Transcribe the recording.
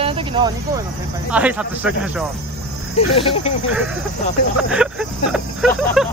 の時の2個上の先輩。挨拶しときましょう。